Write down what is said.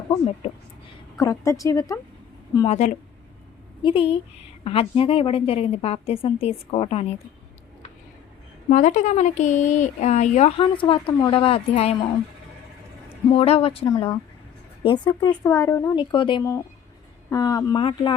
మెట్టు, క్రొత్త జీవితం మొదలు. ఇది ఆజ్ఞగా ఇవ్వడం జరిగింది బాప్తిసం తీసుకోవటం అనేది. మొదటగా మనకి యోహాను సువార్త 3వ అధ్యాయము 3వ వచనంలో యేసుక్రీస్తు వారును నికోదేము.